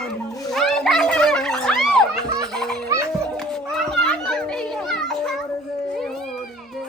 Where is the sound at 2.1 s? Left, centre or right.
Centre.